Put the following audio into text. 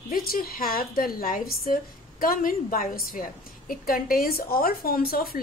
which have the lives come in biosphere. It contains all forms of